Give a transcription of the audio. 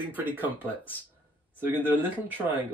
Pretty complex. So we're going to do a little triangle.